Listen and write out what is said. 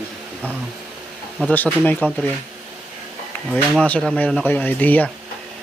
Oo. Madalas natin may encounter yan. O, yan mga sir, mayroon na kayong idea.